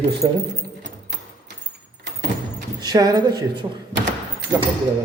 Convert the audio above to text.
Göstərim. Şəhərə də ki, çox yaxın bir ərazidə.